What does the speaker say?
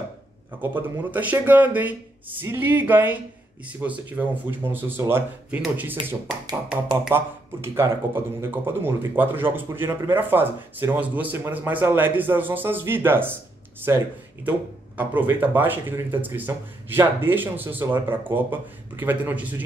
A Copa do Mundo tá chegando, hein? Se liga, hein? E se você tiver OneFootball no seu celular, vem notícia assim, ó, pá, pá, pá, pá, pá, porque, cara, a Copa do Mundo é Copa do Mundo. Tem 4 jogos por dia na primeira fase. Serão as 2 semanas mais alegres das nossas vidas. Sério. Então, aproveita, baixa aqui no link da descrição, já deixa no seu celular para a Copa, porque vai ter notícia o dia